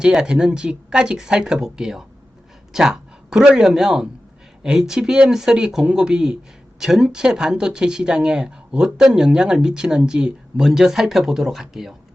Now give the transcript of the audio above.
가져야 되는지까지 살펴볼게요. 자, 그러려면 HBM3 공급이 전체 반도체 시장에 어떤 영향을 미치는지 먼저 살펴보도록 할게요.